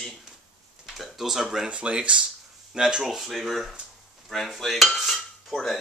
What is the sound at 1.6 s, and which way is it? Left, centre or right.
Speech, right.